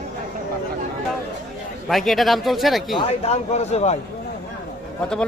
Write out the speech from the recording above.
ভাই, কি এটা দাম চলছে নাকি? ভাই, দাম করেছে ভাই। কত?